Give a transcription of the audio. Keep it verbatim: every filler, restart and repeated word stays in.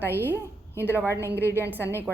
ఇందులో వాడిన ఇంగ్రీడియంట్స్ అన్నీ కూడా.